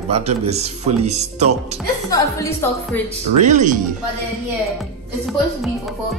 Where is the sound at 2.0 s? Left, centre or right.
Centre.